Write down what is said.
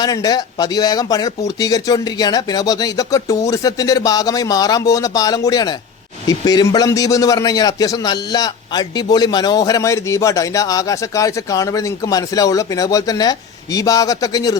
ഉണ്ട്. പതിവേഗം പണികൾ പൂർത്തീകരിച്ചുകൊണ്ടിരിക്കുകയാണ്. പിന്നെ അതുപോലെ തന്നെ ഇതൊക്കെ ടൂറിസത്തിന്റെ ഒരു ഭാഗമായി മാറാൻ പോകുന്ന പാലം കൂടിയാണ്. ഈ പെരുമ്പളം ദ്വീപ് എന്ന് പറഞ്ഞു കഴിഞ്ഞാൽ അത്യാവശ്യം നല്ല അടിപൊളി മനോഹരമായ ഒരു ദ്വീപാട്ടോ. അതിന്റെ ആകാശ കാഴ്ച കാണുമ്പോൾ നിങ്ങൾക്ക് മനസ്സിലാവുള്ളൂ. പിന്നെ അതുപോലെ തന്നെ ഈ ഭാഗത്തൊക്കെ ഇനി